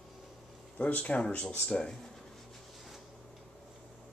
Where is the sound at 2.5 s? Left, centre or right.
Centre.